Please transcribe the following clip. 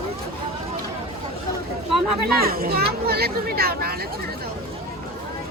কম হবে না? কম হলে তুমি দাও, নাহলে ছেড়ে দাও।